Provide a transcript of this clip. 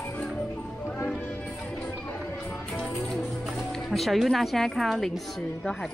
小 Yuna 现在看到零食都还。